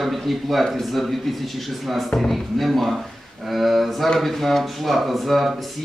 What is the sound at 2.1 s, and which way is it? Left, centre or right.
A man's voice, centre.